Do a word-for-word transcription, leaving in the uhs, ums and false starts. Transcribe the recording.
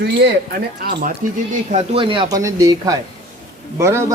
જોઈએ અને આમાંથી જે દેખાતું હોય ને એ આપણને દેખાય, બરાબર.